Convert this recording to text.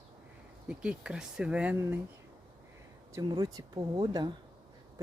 Який красивенний. В цьому році погода.